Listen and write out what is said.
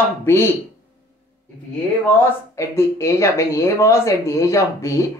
Of B, if A was at the age of, when A was at the age of B,